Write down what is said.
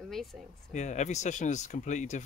Amazing. So. Yeah, every session is completely different.